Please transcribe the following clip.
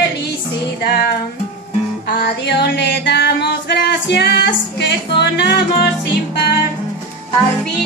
Felicidad. A Dios le damos gracias que con amor sin par al fin.